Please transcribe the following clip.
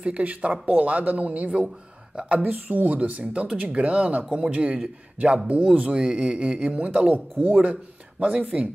Fica extrapolada num nível absurdo, assim, tanto de grana como de abuso e muita loucura. Mas enfim.